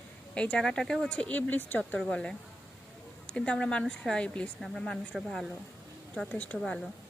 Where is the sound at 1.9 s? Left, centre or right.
Centre.